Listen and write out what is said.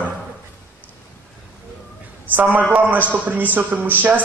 Самое главное, что принесет ему счастье,